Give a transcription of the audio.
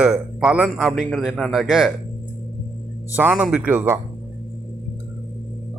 பலன் அப்படிங்கிறது என்னன்னாக்க சாணம் விற்கிறது தான்.